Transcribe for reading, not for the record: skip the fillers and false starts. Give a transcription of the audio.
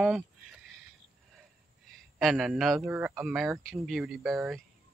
And another American beautyberry.